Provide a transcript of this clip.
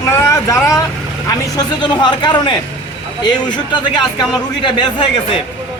আপনারা যারা আমি সচেতন হওয়ার কারণে এই ওষুধটা থেকে আজকে আমার রুগীটা বেশ হয়ে গেছে।